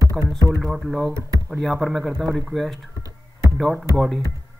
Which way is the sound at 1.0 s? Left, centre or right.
Right.